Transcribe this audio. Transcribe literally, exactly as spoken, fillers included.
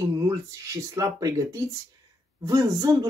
Mulți și slab pregătiți, vânzându-le.